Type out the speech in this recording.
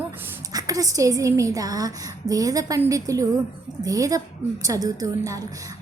అక్కడ స్టేజీ మీద వేద పండితులు వేద చదువుతూ ఉన్నారు.